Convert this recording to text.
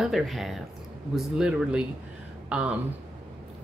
Other half was literally